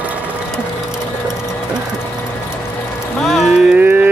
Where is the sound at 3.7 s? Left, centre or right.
Right.